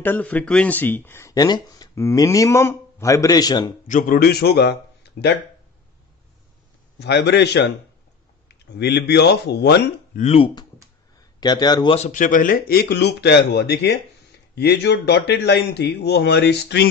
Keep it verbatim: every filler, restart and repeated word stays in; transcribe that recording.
Frequency यानी minimum vibration जो produce होगा, that vibration will be of one loop. क्या तैयार हुआ? सबसे पहले एक लूप तैयार हुआ। देखिए, ये जो डॉटेड लाइन थी वो हमारी स्ट्रिंग।